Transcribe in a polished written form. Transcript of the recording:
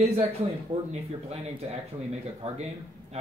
It is actually important if you're planning to actually make a card game.